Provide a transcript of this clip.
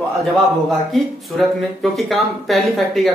जवाब होगा कि सूरत में, क्योंकि काम पहली फैक्ट्री का।